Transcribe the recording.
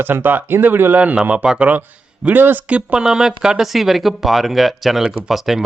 தான் இந்த வீடியோவில் நம்ம பார்க்குறோம். வீடியோவை ஸ்கிப் பண்ணாமல் கடைசி வரைக்கும் பாருங்கள். சேனலுக்கு ஃபஸ்ட் டைம்.